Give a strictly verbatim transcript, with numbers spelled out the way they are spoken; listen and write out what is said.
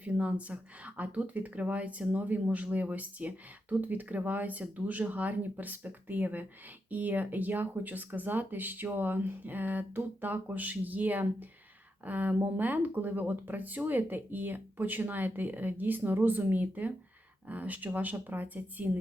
Фінансах, а тут відкриваються нові можливості, тут відкриваються дуже гарні перспективи. І я хочу сказати, що е, тут також є е, момент, коли ви от працюєте і починаєте е, дійсно розуміти, що ваша праця ціниться.